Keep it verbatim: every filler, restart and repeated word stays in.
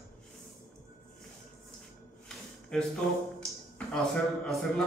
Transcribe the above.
Esto, hacer, hacer la